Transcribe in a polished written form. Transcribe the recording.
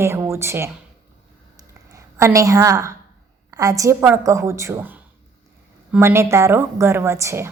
રહેવું છે. અને હા, આજે પણ કહું છું, મને તારો ગર્વ છે.